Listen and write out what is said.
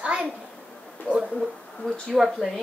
I am playing. Which you are playing.